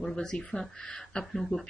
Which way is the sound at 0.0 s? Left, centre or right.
Centre.